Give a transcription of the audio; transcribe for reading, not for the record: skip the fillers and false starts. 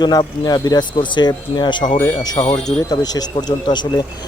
বিরাজ করছে শহর জুড়ে। তবে শেষ পর্যন্ত আসলে